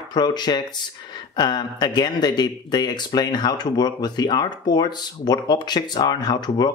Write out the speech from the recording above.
Projects. Again, they explain how to work with the artboards, what objects are and how to work.